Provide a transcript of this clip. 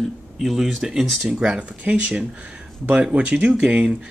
You lose the instant gratification, but what you do gain